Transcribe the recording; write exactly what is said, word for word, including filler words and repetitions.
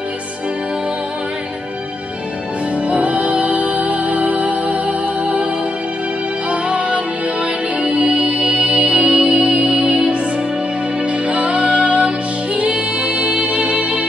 This morn, fall on your knees. Come here.